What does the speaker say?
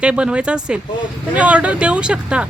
काही बनवायचं असेल तुम्ही ऑर्डर देऊ शकता.